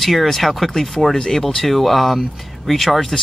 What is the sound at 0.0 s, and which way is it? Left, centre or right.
Speech, centre.